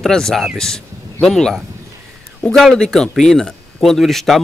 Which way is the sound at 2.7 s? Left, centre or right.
Centre.